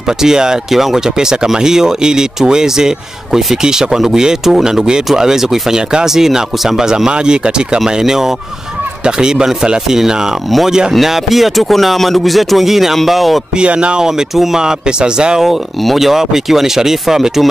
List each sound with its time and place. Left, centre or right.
0.2 s speech: centre
7.1 s speech: right
7.8 s speech: centre
13.6 s speech: right; by 14.6 s centre
14.6 s speech: centre
15.4 s speech: centre